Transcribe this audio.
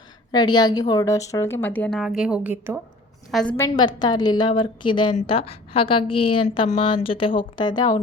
ರೆಡಿಯಾಗಿ ಹೊರಡೋ ಅಷ್ಟರೊಳಗೆ ಮಧ್ಯಾಹ್ನ ಆಗೇ ಹೋಗಿತ್ತು. ಹಸ್ಬೆಂಡ್ ಬರ್ತಾ ಇರಲಿಲ್ಲ, ವರ್ಕ್ ಇದೆ ಅಂತ. ಹಾಗಾಗಿ ನನ್ನ ತಮ್ಮನ ಜೊತೆ ಹೋಗ್ತಾಯಿದ್ದೆ. ಅವ್ನು.